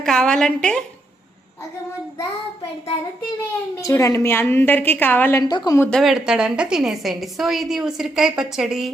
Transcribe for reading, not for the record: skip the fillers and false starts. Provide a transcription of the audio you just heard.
కావాలంటే ఒక ముద్ద పెడతాను, తినేయండి. చూడండి, మీ అందరికీ కావాలంటే ఒక ముద్ద పెడతాడంట, తినేసేయండి. సో ఇది ఉసిరికాయ పచ్చడి.